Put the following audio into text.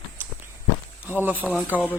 Halı falan kaldı.